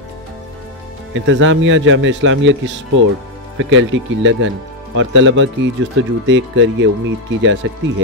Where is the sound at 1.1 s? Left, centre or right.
Right.